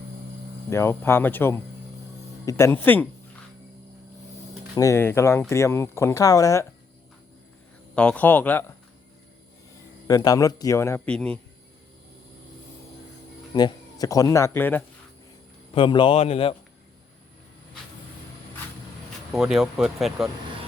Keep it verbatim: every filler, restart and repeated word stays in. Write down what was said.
เดี๋ยวพามาชม อีแตนซิ่ง นี่กำลังเตรียมขนข้าวนะฮะ ต่อคอกแล้ว เดินตามรถเกี่ยวนะครับปีนี้ เนี่ยจะขนหนักเลยนะ เพิ่มล้อนี่แล้ว โอ้เดี๋ยวเปิดแฟลชก่อน